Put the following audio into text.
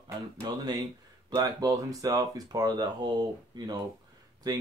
I know the name. Black Bolt himself. He's part of that whole, you know, thing.